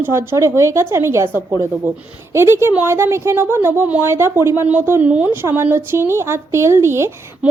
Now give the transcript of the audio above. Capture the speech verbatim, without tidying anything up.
ঝরঝরে হয়ে গেছে, আমি গ্যাস অফ করে দেবো। এদিকে ময়দা মেখে নেবো। নেবো ময়দা, পরিমাণ মতো নুন, সামান্য চিনি আর তেল দিয়ে।